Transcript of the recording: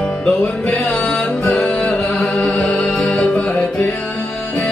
Though in me and my life I had been.